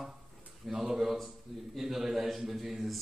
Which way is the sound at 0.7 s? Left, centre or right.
Centre.